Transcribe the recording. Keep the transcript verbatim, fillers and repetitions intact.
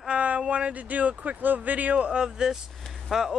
I wanted to do a quick little video of this uh,